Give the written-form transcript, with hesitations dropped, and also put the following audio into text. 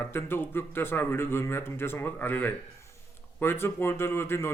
अत्यंत उपयुक्त असा व्हिडिओ घेऊन मी तुमच्यासमोर आलेला आहे. पवित्र पोर्टलवरती.